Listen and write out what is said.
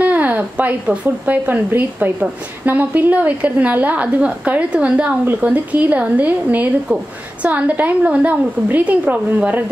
Pipe, food pipe and breath pipe. நம்ம pillow வைக்கிறதுனால அது கழுத்து வந்து அவங்களுக்கு வந்து கீழே வந்து நெருக்கும். ஸோ அந்த டைமில் வந்து அவங்களுக்கு ப்ரீத்திங் ப்ராப்ளம் வர்றது.